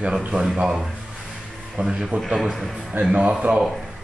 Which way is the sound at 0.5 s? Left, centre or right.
Centre.